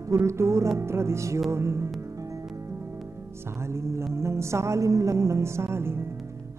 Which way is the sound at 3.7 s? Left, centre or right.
Right.